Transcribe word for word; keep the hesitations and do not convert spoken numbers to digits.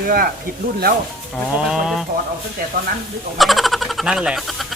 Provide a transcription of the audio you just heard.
รือผิดรุ่นแล้ว อ๋อ ไม่ควรจะถอดออกตั้งแต่ตอนนั้นนึกออกไหม นั่นแหละ